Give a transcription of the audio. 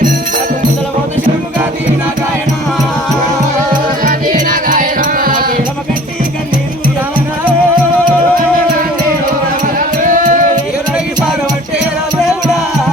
నాకు ముందల పోత శరముగా నాగాయన. నాకు ఎడమ కంటి కన్నీరు రామ. దేవుడా.